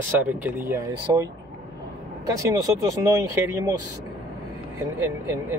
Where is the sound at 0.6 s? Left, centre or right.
Centre.